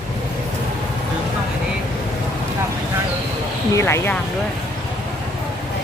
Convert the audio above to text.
มีหลายอย่างด้วย